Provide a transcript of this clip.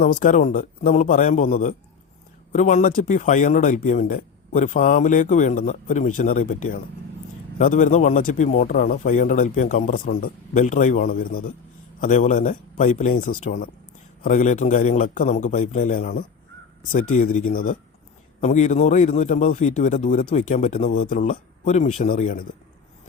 നമസ്കാരമുണ്ട്. നമ്മൾ പറയാൻ പോകുന്നത് ഒരു 1 HP 500 LPMന്റെ ഒരു ഫാമിലേക്ക് വേണ്ടുന്ന ഒരു മെഷീനറി പറ്റിയാണ്. അതിനകത്ത് വരുന്ന 1 HP മോട്ടറാണ്, 500 LPM കംപ്രസറുണ്ട്, belt ഡ്രൈവാണ് വരുന്നത്. അതേപോലെ തന്നെ പൈപ്പ് ലൈൻ സിസ്റ്റമാണ്. റെഗുലേറ്ററും കാര്യങ്ങളൊക്കെ നമുക്ക് പൈപ്പ് ലൈനിലാണ് സെറ്റ് ചെയ്തിരിക്കുന്നത്. നമുക്ക് 200-250 ഫീറ്റ് വരെ ദൂരത്ത് വയ്ക്കാൻ പറ്റുന്ന വിധത്തിലുള്ള ഒരു മെഷീനറിയാണിത്.